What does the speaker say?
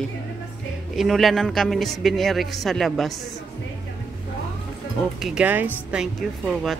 Inulanan kami ni Sven Eric sa labas. Okay guys, thank you for watching.